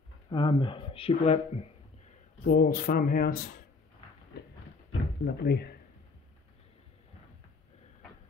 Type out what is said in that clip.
Shiplap walls, farmhouse. Lovely.